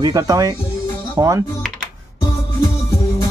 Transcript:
अभी करता हूँ ऑन।